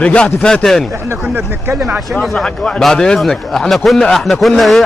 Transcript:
رجعت فيها تاني. إحنا كنا بنتكلم عشان بعد اذنك، إحنا كنا إيه؟